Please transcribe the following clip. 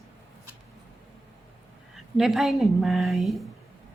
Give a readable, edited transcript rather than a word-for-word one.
ได้ไพ่หนึ่งไม้